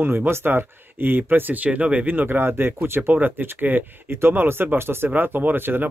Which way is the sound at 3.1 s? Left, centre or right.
Right.